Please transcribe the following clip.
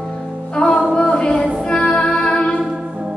Opowiedz nam.